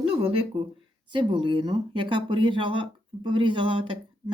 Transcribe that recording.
Одну велику цибулину, яка порізала так.